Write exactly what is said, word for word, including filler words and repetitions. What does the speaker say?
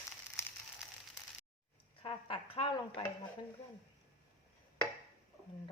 ค่ะตักข้าวลงไปค่ะเพื่อนๆ มัน